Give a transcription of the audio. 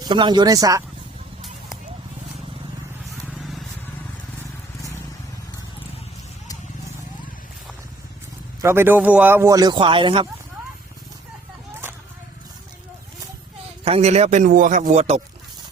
กำลังอยู่ในสระ เราไปดูวัววัวหรือควายนะครับ ครั้งที่แล้วเป็นวัวครับ วัวตก